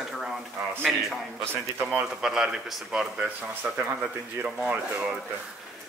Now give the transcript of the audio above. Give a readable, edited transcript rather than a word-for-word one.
Around many times. Ho sentito molto parlare di queste porte, sono state mandate in giro molte volte.